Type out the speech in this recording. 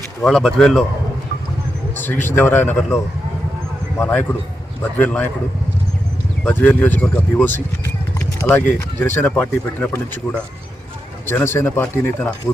ఇవాళ బద్వేల్లో శ్రీకృష్ణదేవరాయ నగర్లో మా నాయకుడు, బద్వేల్ నాయకుడు, బద్వేల్ నియోజకవర్గ పిఓసి, అలాగే జనసేన పార్టీ పెట్టినప్పటి నుంచి కూడా జనసేన పార్టీని తన